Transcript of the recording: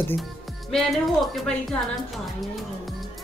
मैंने हो के भाई जाना था, यहीं रहना।